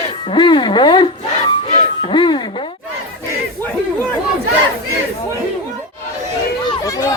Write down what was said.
We want. We want.